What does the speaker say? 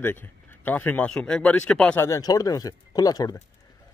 देखें काफ़ी मासूम। एक बार इसके पास आ जाएं, छोड़ दें उसे, खुला छोड़ दें।